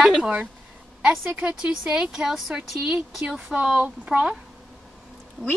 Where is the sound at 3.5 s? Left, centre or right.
Right.